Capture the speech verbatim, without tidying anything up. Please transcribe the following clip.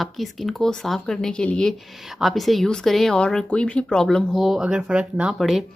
आपकी स्किन को साफ़ करने के लिए आप इसे यूज़ करें और कोई भी प्रॉब्लम हो, अगर फ़र्क ना पड़े।